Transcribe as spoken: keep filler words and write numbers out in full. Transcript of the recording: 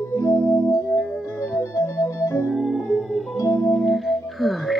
Ах.